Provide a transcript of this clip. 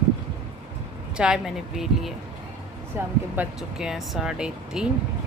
चाय मैंने पी ली है। शाम के बज चुके हैं 3:30।